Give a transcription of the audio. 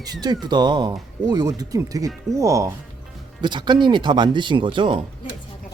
진짜 이쁘다. 오, 이거 느낌 되게, 우와. 이거 작가님이 다 만드신 거죠? 네, 제가 다.